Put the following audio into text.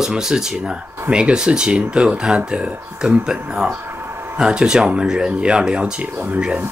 什么事情啊？每个事情都有它的根本啊。那就像我们人也要了解我们人。